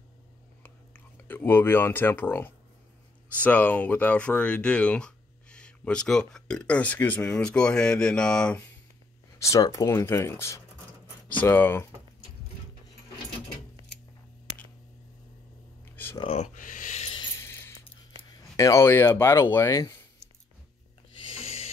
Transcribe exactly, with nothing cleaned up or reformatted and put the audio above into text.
Will be on Temporal. So without further ado, let's go. Excuse me. Let's go ahead and uh, start pulling things. So, so, and oh yeah, by the way,